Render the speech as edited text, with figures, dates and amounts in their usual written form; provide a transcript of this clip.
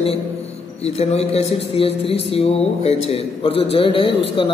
Ethanoic acid CH3COOH है, और जो Z है उसका नाम।